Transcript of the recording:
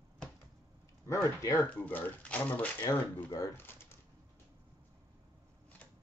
Remember Derek Boogaard. I don't remember Aaron Boogaard.